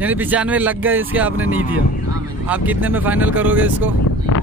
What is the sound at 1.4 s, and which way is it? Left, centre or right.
Speech, right.